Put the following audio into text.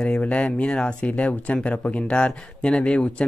விரைவில் மீனராசியில் உச்சம் பெறப்போகின்றார். எனவே உச்சம்